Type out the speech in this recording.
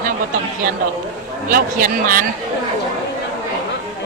เฮาบ่ต้องเขียนดอก เราเขียนหมาน